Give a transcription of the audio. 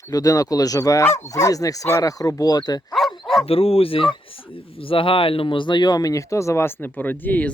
Людина, коли живе в різних сферах роботи, друзі, в загальному, знайомі, ніхто за вас не порадіє.